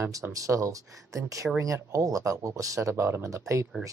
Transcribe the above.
Themselves than caring at all about what was said about him in the papers.